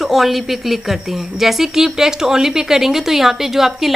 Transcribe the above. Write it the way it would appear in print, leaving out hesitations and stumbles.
Only pay click करते हैं। जैसे keep text only पे करेंगे तो यहाँ पे जो आपकी